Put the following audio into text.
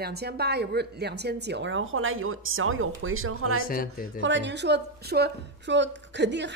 2800，也不是2900，然后后来有小有回升，后来您说肯定。